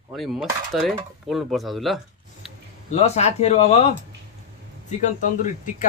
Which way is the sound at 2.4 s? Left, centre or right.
Centre.